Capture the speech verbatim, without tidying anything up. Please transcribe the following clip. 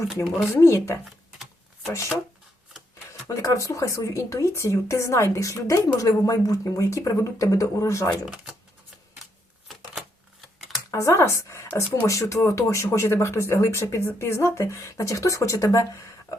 Майбутньому, розумієте? Про що? Вони кажуть: слухай свою інтуїцію, ти знайдеш людей, можливо, в майбутньому, які приведуть тебе до урожаю. А зараз, е, з допомогою твого того, що хоче тебе хтось глибше під- пізнати, наче хтось хоче тебе.